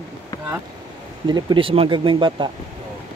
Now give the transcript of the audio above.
Ha? Dili pwede sa mga gagmayng bata.